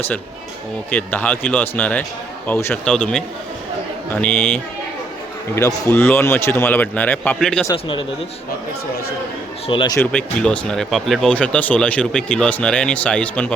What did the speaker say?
असेल. Okay, 10 kilo असणार आहे, पाहू शकता हो तुम्ही. आणि इकडं फुल ऑन मच्छी तुम्हाला भेटणार आहे. पापलेट कसं असणार आहे दादूस? 1600 रुपये किलो असणार आहे. पापलेट पाहू शकता, 1600 रुपये किलो असणार आहे आणि साईज पण.